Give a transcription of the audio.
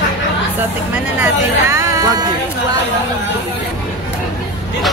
So, tikman na natin ang Wagyu. Wagyu beef.